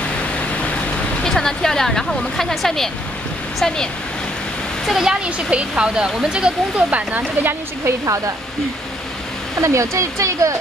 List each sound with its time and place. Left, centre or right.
1.2 s speech: centre
4.8 s speech: centre
5.2 s speech: centre
6.9 s speech: right
9.6 s speech: right